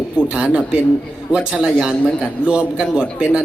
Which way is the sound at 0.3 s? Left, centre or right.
Centre.